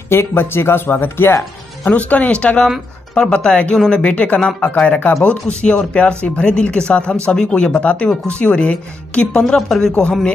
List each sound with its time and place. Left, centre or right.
0.1 s speech: left
1.9 s speech: centre